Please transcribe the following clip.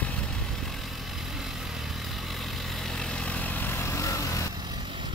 (no speech)